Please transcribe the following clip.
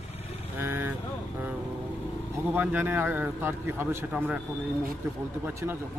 ভগবান জানে তার কি হবে, সেটা আমরা এখন এই মুহূর্তে বলতে পারছি না। যখন।